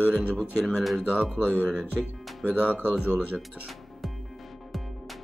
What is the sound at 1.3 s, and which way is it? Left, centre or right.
Speech, right.